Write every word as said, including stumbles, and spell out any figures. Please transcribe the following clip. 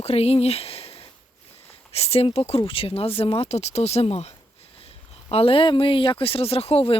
Україні з цим покруче. В нас зима, то, то зима. Але ми якось розраховуємо.